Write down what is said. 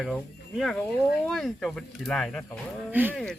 ก็เมียก็โอ้ยเจ้าเป็นขี้ลายเนาะเฒ่าเอ้ย